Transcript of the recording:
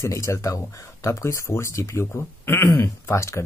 से नहीं चलता हो तो आपको इस फोर्स जीपीओ को फास्ट कर।